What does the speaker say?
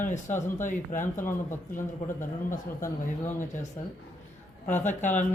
విశ్వాసంతో ఈ ప్రాంతంలో ఉన్న భక్తులందరూ కూడా ధనుర్మాస వ్రతాన్ని వైభవంగా చేస్తారు. ప్రాతకాలాన్ని.